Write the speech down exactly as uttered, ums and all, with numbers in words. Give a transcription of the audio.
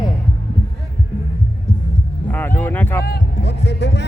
อ่าดูนะครับ หมดสิทธิ์ถึง